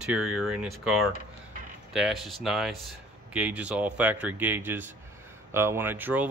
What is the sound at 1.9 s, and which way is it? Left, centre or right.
Speech, centre.